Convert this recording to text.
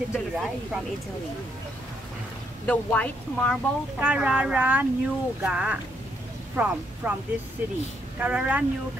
City, right? From Italy. The white marble from Carrara မြို့က from this city. Carrara မြို့။